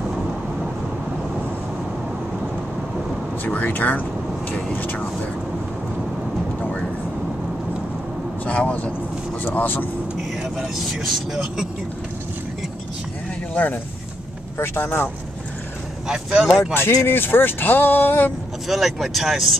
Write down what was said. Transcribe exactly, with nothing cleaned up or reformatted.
See where he turned? Okay, he just turned off there. Don't worry. So how was it? Was it awesome? Yeah, but I feel slow. Yeah, you're learning. First time out. I felt like my Martini's first time. I feel like my tires.